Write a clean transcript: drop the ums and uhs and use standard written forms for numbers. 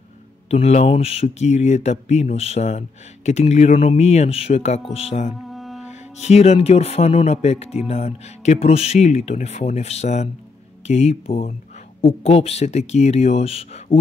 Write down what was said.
Τον λαόν σου, Κύριε, ταπείνωσαν και την κληρονομίαν σου εκάκωσαν. Χήραν και ορφανόν απέκτηναν και προσήλυτον εφώνευσαν. Και είπον, ουκ όψεται Κύριος,